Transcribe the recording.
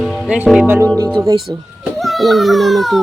Guys, may balon dito, guys, oh. Ayan, linaw ng tubig.